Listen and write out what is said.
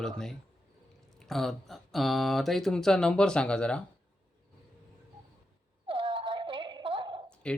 बोलत नाही. ताई, तुमचा नंबर सांगा जरा. 84.